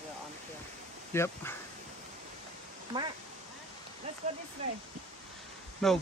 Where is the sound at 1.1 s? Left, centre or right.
Centre.